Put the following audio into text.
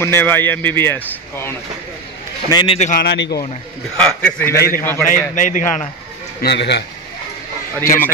मुन्ने भाई MBBS। कौन? नहीं नहीं, दिखाना नहीं कौन है। नहीं दिखाना, नहीं, नहीं दिखाना। ना दिखा। और ये।